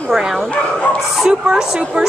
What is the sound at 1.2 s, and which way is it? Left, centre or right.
Speech, centre.